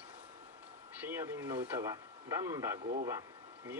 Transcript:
深夜便の歌はバンバゴーバン。